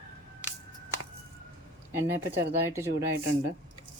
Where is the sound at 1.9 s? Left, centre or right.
Centre.